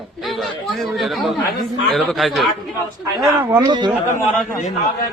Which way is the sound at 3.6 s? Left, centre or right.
Centre.